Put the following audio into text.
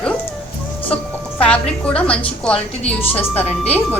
So fabric కూడా మంచి క్వాలిటీది use చేస్తారండి.